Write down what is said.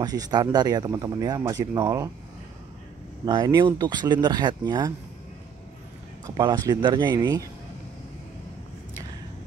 Masih standar ya teman-teman ya, masih nol. Nah, ini untuk silinder headnya, kepala silindernya ini.